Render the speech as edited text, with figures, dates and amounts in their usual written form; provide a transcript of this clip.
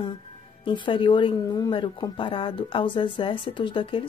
inferior em número comparado aos exércitos daquele